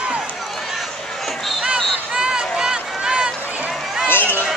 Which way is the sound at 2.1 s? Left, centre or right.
Centre.